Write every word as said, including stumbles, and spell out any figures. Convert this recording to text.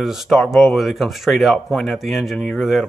The stock Volvo, they come straight out pointing at the engine. You really had to